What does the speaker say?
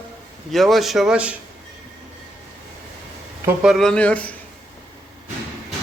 Yavaş yavaş toparlanıyor.